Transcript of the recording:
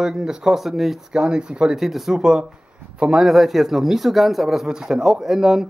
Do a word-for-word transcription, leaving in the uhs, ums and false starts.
Das kostet nichts, gar nichts, die Qualität ist super. Von meiner Seite jetzt noch nicht so ganz, aber das wird sich dann auch ändern.